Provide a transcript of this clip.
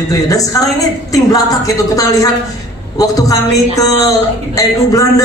Gitu ya. Dan sekarang ini tim Blatak gitu, kita lihat waktu kami ke NU Belanda.